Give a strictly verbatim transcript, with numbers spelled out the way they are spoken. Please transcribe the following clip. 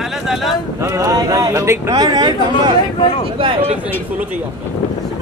प्रतीक प्रतीक एक सोलो चाहिए आपका।